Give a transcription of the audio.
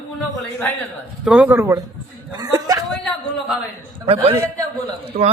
તો શું કરવું પડે? તો.